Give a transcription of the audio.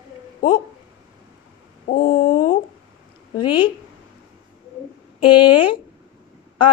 उ, ऊ, ऋ, ए, ऐ।